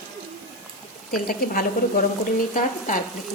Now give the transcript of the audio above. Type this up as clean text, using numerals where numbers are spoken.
তেলটাকে ভালো করে গরম করে নিতে হবে, তারপরে।